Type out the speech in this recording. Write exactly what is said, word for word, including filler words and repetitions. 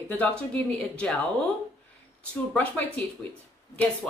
The doctor gave me a gel to brush my teeth with. Guess what?